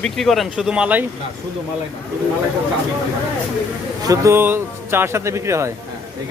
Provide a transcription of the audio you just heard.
বিক্রি করেন শুধু মালাই? না, শুধু মালাই না, শুধু মালাই তো চা বিক্রি হয়। শুধু চার সাথে বিক্রি হয়? হ্যাঁ।